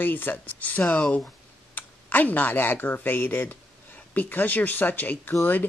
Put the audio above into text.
Reasons. So, I'm not aggravated because you're such a good